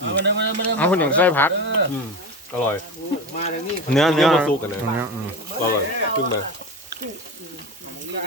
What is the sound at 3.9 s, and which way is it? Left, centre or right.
Speech, centre.